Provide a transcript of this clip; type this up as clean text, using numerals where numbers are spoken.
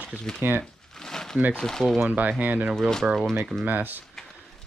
Because we can't mix a full one by hand in a wheelbarrow, we'll make a mess.